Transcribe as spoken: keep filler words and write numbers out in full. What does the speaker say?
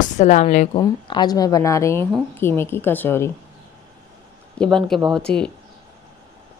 अस्सलाम वालेकुम। आज मैं बना रही हूँ कीमे की कचौरी। ये बन के बहुत ही।